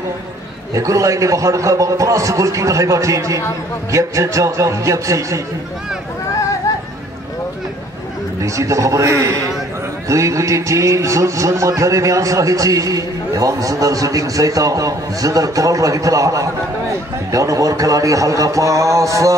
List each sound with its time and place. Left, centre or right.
0.7 s a man's voice: right
8.4 s a man's voice: right